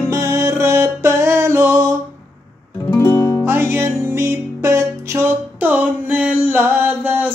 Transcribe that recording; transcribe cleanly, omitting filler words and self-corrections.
Me rebelo, hay en mi pecho toneladas.